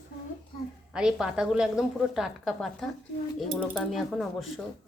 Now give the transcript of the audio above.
আর এই পাতাগুলো একদম পুরো টাটকা পাতা, এগুলোকে আমি এখন অবশ্য।